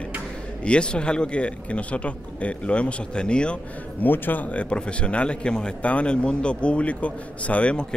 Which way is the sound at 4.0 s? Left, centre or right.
Left.